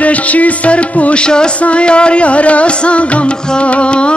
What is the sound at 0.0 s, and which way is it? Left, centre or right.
Music, left.